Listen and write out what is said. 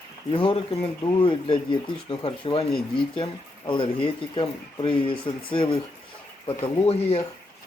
Його рекомендують для дієтичного харчування дітям, алергетикам, при серцевих патологіях.